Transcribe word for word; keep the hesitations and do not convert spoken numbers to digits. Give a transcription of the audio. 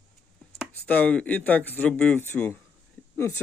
Ставив і так зробив цю. Ну, це.